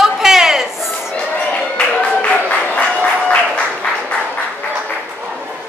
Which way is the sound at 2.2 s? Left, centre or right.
Left.